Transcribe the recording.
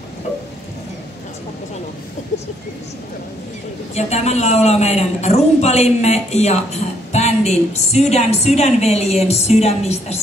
Ja tämän laulaa meidän rumpalimme ja bändin sydänveljen sydämistä.